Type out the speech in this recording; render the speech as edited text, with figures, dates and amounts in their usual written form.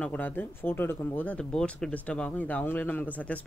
பண்ணக்கூடாது. ஃபோட்டோ எடுக்கும்போது அது பேர்ட்ஸ்க்கு டிஸ்டர்ப் ஆகும். இது அவங்களே நமக்கு சஜஸ்ட்.